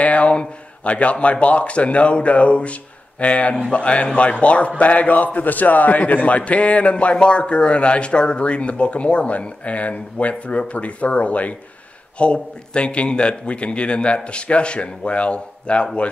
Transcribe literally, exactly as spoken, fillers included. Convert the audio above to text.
Down. I got my box of NoDoz and, and my barf bag off to the side and my pen and my marker, and I started reading the Book of Mormon and went through it pretty thoroughly, hope thinking that we can get in that discussion. Well, that was